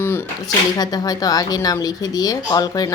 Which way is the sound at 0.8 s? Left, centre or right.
Left.